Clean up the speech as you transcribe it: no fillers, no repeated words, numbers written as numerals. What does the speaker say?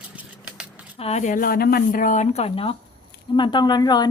เดี๋ยวรอน้ำมันร้อนก่อนเนาะ น้ำมันต้องร้อนๆ